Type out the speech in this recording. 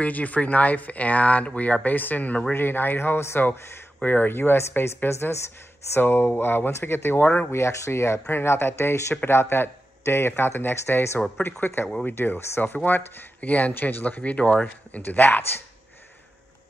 Squeegee Free Knife, and we are based in Meridian, Idaho. So we are a U.S.-based business. So once we get the order, we actually print it out that day, ship it out that day, if not the next day. So we're pretty quick at what we do. So if you want, again, change the look of your door into that.